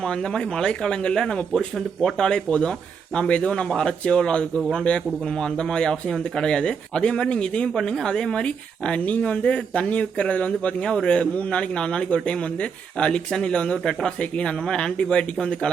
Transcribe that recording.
அந்த மாதிரி மழைக்காலங்களில் நம்ம பொரிச்சு வந்து போட்டாலே போதும். நம்ம எதுவும் நம்ம அரைச்சோ இல்லை அதுக்கு உருண்டையாக கொடுக்கணுமோ அந்த மாதிரி அவசியம் வந்து கிடையாது. அதே மாதிரி நீங்கள் இதையும் பண்ணுங்கள். அதே மாதிரி நீங்கள் வந்து தண்ணி வைக்கிறதுல வந்து பார்த்தீங்கன்னா ஒரு 3 நாளைக்கு 4 நாளைக்கு ஒரு டைம் வந்து லிக்சன் இல்லை வந்து ஒரு டெட்ராசைக்ளின் அந்த மாதிரி ஆன்டிபயோட்டிக் வந்து.